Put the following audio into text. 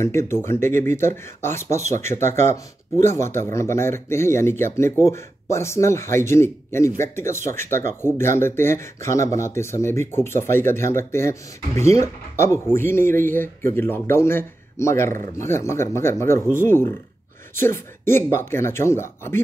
घंटे 2 घंटे के भीतर आसपास स्वच्छता का पूरा वातावरण बनाए रखते हैं, यानी कि अपने को पर्सनल हाइजीनिक यानी व्यक्तिगत स्वच्छता का खूब ध्यान रखते हैं। खाना बनाते समय भी खूब सफाई का ध्यान रखते हैं। भीड़ अब हो ही नहीं रही है क्योंकि लॉकडाउन है। मगर मगर मगर मगर मगर हुजूर, सिर्फ एक बात कहना चाहूँगा, अभी।